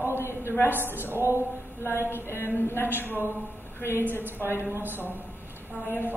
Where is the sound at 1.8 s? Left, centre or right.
Left.